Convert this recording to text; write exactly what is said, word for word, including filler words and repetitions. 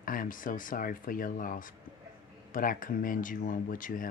I am so sorry for your loss, but I commend you on what you have.